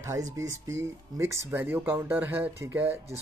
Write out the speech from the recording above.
2820P mix value counter है, ठीक है, जिस।